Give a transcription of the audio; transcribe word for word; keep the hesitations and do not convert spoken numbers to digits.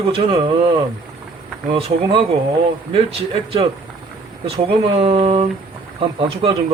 그리고 저는 어, 소금하고 멸치 액젓, 소금은 한 반 숟갈 정도.